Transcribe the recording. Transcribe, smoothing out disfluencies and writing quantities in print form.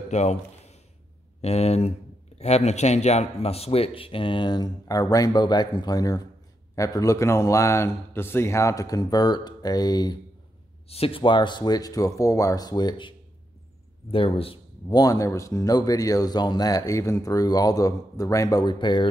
Though, and having to change out my switch and our Rainbow vacuum cleaner after looking online to see how to convert a 6-wire switch to a 4-wire switch, there was no videos on that, even through all the Rainbow repairs.